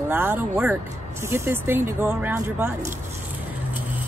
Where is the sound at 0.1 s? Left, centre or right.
Centre.